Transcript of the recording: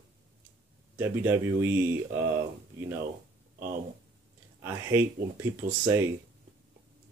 WWE, I hate when people say